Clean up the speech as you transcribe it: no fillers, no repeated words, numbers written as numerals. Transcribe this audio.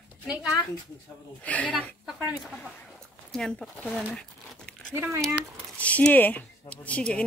Ian pakorana. Chi. Chi ge·gni.